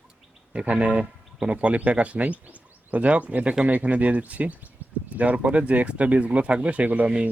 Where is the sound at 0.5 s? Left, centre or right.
Right.